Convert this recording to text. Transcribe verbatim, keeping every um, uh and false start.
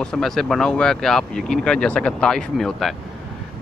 मौसम ऐसे बना हुआ है कि आप यकीन करें जैसा कि ताइफ में होता है।